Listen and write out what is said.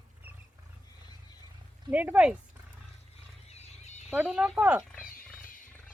नीट बैस, पडू नको.